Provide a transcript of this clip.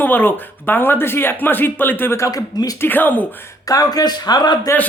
মোবারক। বাংলাদেশে এক মাস ঈদ পালিত হইবে, কালকে মিষ্টি খাওয়ামু, কালকে সারা দেশ।